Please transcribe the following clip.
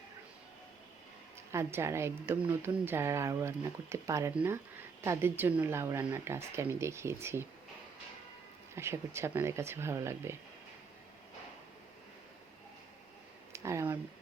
আর যারা একদম নতুন, যারা লাউ রান্না করতে পারেন না, তাদের জন্য লাউ রান্নাটা আজকে আমি দেখিয়েছি। আশা করছি আপনাদের কাছে ভালো লাগবে। আর আমার